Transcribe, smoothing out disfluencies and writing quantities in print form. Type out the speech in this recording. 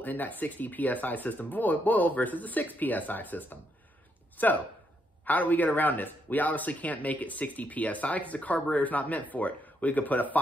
In that 60 PSI system boil versus the 6 PSI system. So how do we get around this? We obviously can't make it 60 PSI because the carburetor is not meant for it. We could put a